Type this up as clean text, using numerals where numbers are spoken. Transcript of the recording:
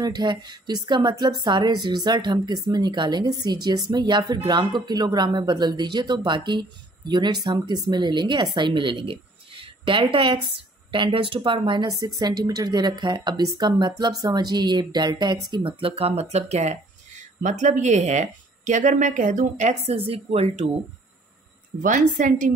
है, तो इसका मतलब सारे रिजल्ट हम किस में निकालेंगे, CGS में, या फिर ग्राम को किलोग्राम में बदल दीजिए तो बाकी यूनिट्स हम किस में ले लेंगे, SI में ले लेंगे। Delta x 10⁻⁶ centimetre दे रखा है। अब इसका मतलब समझिए, ये डेल्टा एक्स की मतलब का मतलब क्या है, मतलब ये है कि अगर मैं कह दूं x is equal to 1 centimetre।